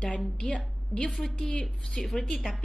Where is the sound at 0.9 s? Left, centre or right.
Left.